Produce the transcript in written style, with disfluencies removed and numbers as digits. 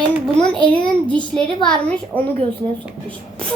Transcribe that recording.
Bunun elinin dişleri varmış, onu gözüne sokmuş.